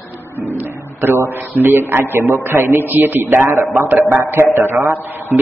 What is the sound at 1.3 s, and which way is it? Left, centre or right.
A man's voice, right.